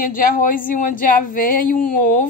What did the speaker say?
De arroz e uma de aveia e um ovo.